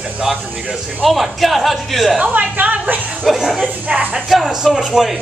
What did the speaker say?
A doctor when you go see him. Oh my God, how'd you do that? Oh my God, what is that? God, that's so much weight.